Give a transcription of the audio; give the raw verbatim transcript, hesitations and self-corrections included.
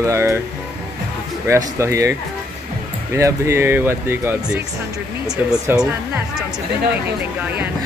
Resto here. We have here, what do you call this? six hundred meters, Buto-buto. Turn left onto Binbini Lingayen.